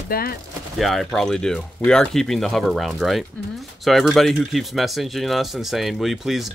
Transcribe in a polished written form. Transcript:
That. Yeah, I probably do. We are keeping the Hoveround, right? Mm-hmm. So everybody who keeps messaging us and saying, will you please